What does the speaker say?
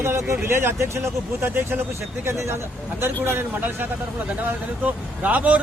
Village అధ్యక్షులకు, booth అధ్యక్షులకు, శక్తి కేంద్రం అందరికీ కూడా నేను మండల శాఖ తరఫున ధన్యవాదాలు తెలుపుతూ రాబో.